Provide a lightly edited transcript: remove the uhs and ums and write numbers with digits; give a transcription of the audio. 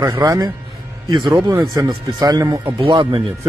Програмі, і зроблено це на спеціальному обладнанні. Це